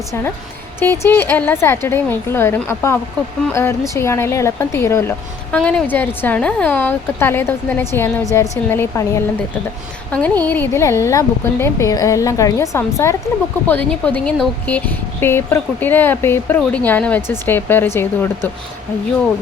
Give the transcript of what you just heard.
വിചാരിച്ചാണ്. ചേച്ചി എല്ലാ സാറ്റർഡേയും വീട്ടിൽ വരും. അപ്പോൾ അവൾക്കൊപ്പം ഇരുന്ന് ചെയ്യുകയാണെങ്കിൽ എളുപ്പം തീരുമല്ലോ, അങ്ങനെ വിചാരിച്ചാണ് തലേ ദിവസം തന്നെ ചെയ്യാമെന്ന് വിചാരിച്ച് ഇന്നലെ ഈ പണിയെല്ലാം തീർത്തത്. അങ്ങനെ ഈ രീതിയിൽ എല്ലാ ബുക്കിന്റെയും എല്ലാം കഴിഞ്ഞു. സംസാരത്തിന് ബുക്ക് പൊതിഞ്ഞ് പൊതിഞ്ഞ് നോക്കി പേപ്പർ, കുട്ടിയുടെ പേപ്പർ കൂടി ഞാൻ വെച്ച് സ്റ്റേപ്ലർ ചെയ്ത് കൊടുത്തു. അയ്യോ.